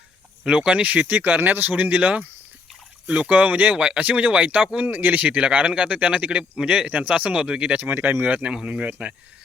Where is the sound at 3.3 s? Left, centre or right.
Right.